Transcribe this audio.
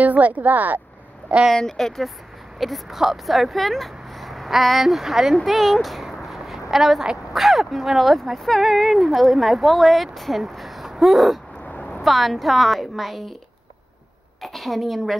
Is like that, and it just pops open, and I didn't think, and I was like, crap, and went all over my phone and all over my wallet, and fun time. My handing in.